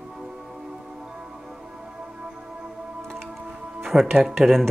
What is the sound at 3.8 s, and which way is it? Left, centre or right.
Speech, centre.